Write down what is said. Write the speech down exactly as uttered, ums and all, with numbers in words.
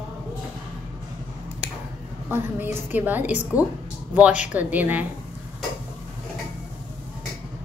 और हमें इसके बाद इसको वॉश कर देना है।